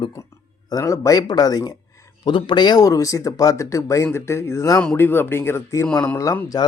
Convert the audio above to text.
கொடுக்கும். அதனால் பயப்படாதீங்க. பொதுப்படையாக ஒரு விஷயத்தை பார்த்துட்டு பயந்துட்டு இதுதான் முடிவு அப்படிங்கிற தீர்மானமெல்லாம்.